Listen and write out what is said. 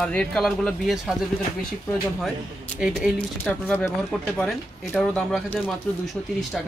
Red কালারগুলো বিয়ের সাজের ভিতরে বেশি প্রয়োজন হয়, এই লিপস্টিকটা আপনারা ব্যবহার করতে পারেন। এটারও দাম রাখা যায় মাত্র 230 টাকা।